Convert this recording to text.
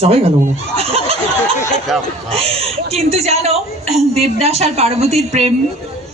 হয়ে গেল মনে হয়। কিন্তু জানো, দেবদাস আর পার্বতীর প্রেম।